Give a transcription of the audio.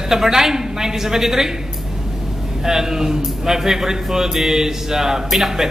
September 9, 1973. And my favorite food is pinakbet.